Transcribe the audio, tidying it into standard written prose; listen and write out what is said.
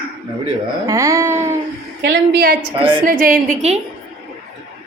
கிளம்பியாச்சு கிருஷ்ண ஜெயந்திக்கு.